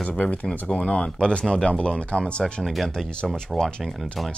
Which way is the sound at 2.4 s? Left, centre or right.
Centre.